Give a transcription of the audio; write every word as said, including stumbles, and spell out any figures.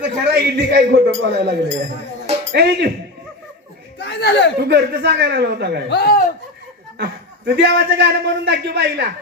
खरं हिंदी काय खोटं बोलायला लागले. ए, इकडे. काय झालं? तू घरचं सांगायला आला होता काय? हो. तू देवाचं गाणं म्हणून दाखव बाईला.